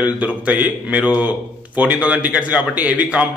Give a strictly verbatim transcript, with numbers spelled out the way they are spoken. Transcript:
దొరుకుతాయి. మీరు fourteen thousand tickets కాబట్టి హెవీ కాంపిటీషన్.